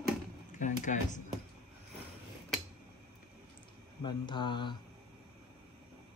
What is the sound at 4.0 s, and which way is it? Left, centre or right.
Speech, centre.